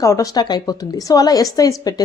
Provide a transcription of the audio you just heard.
Out of stock అయిపోతుంది. So అలా S size పెట్టే.